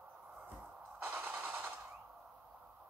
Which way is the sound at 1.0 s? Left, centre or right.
Right.